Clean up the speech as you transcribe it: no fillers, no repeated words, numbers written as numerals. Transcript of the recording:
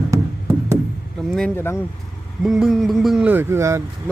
ลมเน้นจะดัง บึ้งบึ้งบึ้งบึ้งเลยคือ